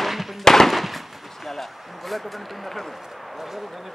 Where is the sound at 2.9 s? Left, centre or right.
Centre.